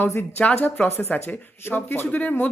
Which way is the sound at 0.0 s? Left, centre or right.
Left.